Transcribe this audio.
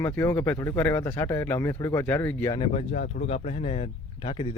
એમાં થયું કે ભાઈ થોડીક વાર એવા હતા સાટા, એટલે અમે થોડીક વાર જાળવી ગયા અને પછી આ થોડુંક આપણે છે ને ઢાંકી દીધું.